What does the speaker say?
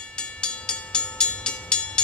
(no speech)